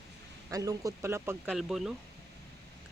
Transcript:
Ang lungkot pala pag kalbo, no?